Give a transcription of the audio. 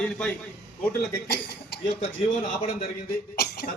దీనిపై కోర్టులకు ఎక్కి ఈ యొక్క జీవోను ఆపడం జరిగింది.